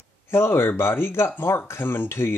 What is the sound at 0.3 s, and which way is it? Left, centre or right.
Speech, left.